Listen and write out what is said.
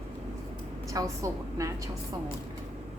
ชาวโสดนะ ชาวโสด